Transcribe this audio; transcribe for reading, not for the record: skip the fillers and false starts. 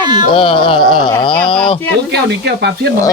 เออ เออ เออ เอา โอ้ แก้วนี่แก้วปราบเซียนบ่แม